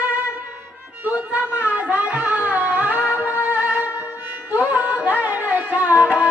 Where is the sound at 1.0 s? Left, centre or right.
Right.